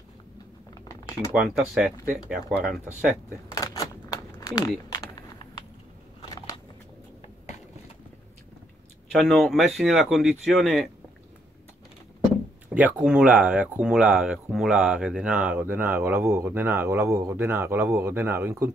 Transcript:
57 e a 47. Quindi ci hanno messi nella condizione di accumulare, accumulare, accumulare denaro, denaro, lavoro, denaro, lavoro, denaro, lavoro, denaro in continuo.